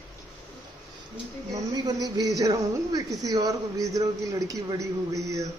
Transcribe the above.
Mummy को नहीं भेज रहा हूँ मैं, किसी और को भेज रहा हूँ कि लड़की बड़ी हो गई है।